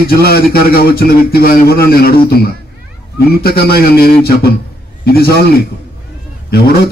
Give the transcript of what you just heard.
జిల్లా అధికారిగా వచ్చిన వ్యక్తి అని కూడా నేను అడుగుతున్నా. ఇంతకన్నా ఇక నేనేం చెప్పను, ఇది చాలు నీకు. ఎవడో.